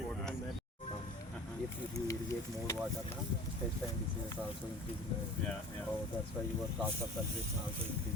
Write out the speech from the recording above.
If you irrigate more water, na, pest and diseases also increase more. Yeah. So that's why your cost of cultivation also increase.